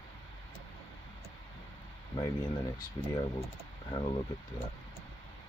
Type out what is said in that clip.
Maybe in the next video we'll have a look at the